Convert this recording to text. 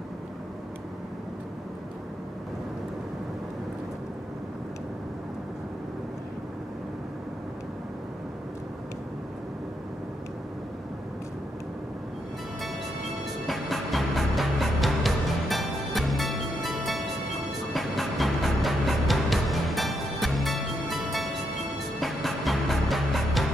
(no speech)